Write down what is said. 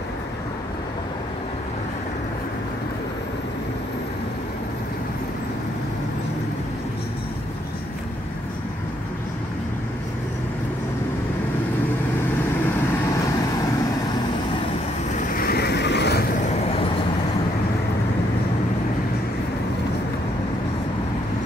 (no speech)